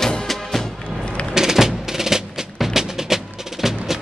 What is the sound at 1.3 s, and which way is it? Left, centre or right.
Music, centre.